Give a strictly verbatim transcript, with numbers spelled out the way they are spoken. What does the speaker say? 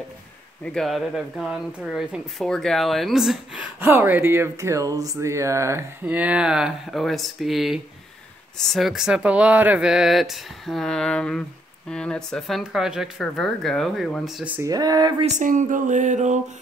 We got it. I've gone through, I think, four gallons already of Kilz. The, uh, yeah, O S B soaks up a lot of it. Um, and it's a fun project for Virgo, who wants to see every single little